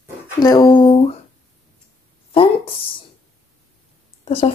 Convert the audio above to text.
Little fence. That's my